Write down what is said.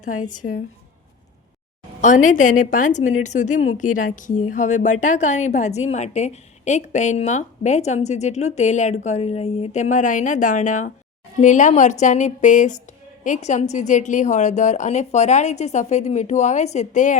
થાય છે. અને તેને 5 મિનિટ સુધી મૂકી રાખીએ. હવે બટાકાની ભાજી માટે એક પેનમાં 2 ચમચી જેટલું તેલ એડ કરી લઈએ. તેમાં રાઈના દાણા, લીલા મરચાંની પેસ્ટ, 1 ચમચી જેટલી હળદર અને ફરાળી જે સફેદ મીઠું આવે છે તે.